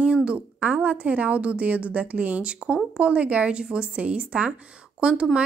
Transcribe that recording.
A lateral do dedo da cliente com o polegar de vocês, tá? Quanto mais